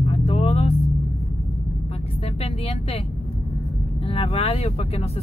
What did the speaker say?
A todos, para que estén pendientes en la radio, para que nos